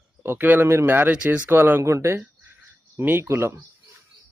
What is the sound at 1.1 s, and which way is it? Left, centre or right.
Speech, right.